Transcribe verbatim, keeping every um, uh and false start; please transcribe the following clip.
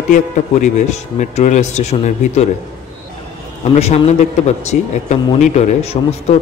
এটি একটা পরিবেশ মেট্রো রেল স্টেশনের ভিতরে। আমরা সামনে দেখতে পাচ্ছি একটা মনিটরে সমস্ত।